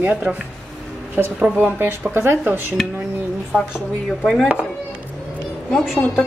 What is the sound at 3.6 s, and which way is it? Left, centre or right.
Speech, centre.